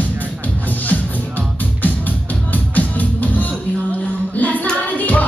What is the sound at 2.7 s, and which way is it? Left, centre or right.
Music, left.